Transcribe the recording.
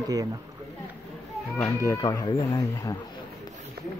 Kia nè. Qua anh kia coi thử coi nó như thế nào.